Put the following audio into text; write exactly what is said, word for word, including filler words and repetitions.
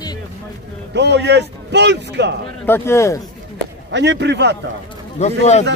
To jest Polska, Tak jest. A nie prywata. Dokładnie.